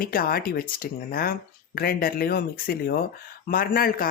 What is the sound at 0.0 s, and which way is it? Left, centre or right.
A man's voice, left.